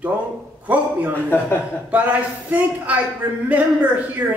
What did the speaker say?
Don't quote me on this, but I think I remember hearing.